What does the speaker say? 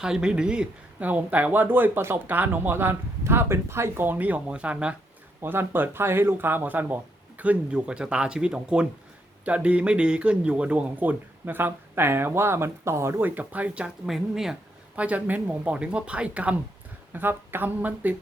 ไพ่ไม่ดีนะครับผมแต่ว่าด้วยประสบการณ์ของหมอซันถ้าเป็นไพ่กองนี้ของหมอซันนะหมอซันเปิดไพ่ให้ลูกค้าหมอซันบอกขึ้นอยู่กับชะตาชีวิตของคุณ จะดีไม่ดีขึ้นอยู่กับดวงของคุณนะครับ แต่ว่ามันต่อด้วยกับไพ่ Judgment เนี่ยไพ่ Judgment ผมบอกถึงว่าไพ่กรรมนะครับกรรมมันติด